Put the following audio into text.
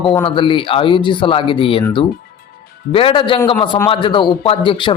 ಭವನದಲ್ಲಿ ಆಯೋಜಿಸಲಾಗಿದೆ ಎಂದು ಬೇಡ ಜಂಗಮ ಸಮಾಜದ ಉಪಾಧ್ಯಕ್ಷ.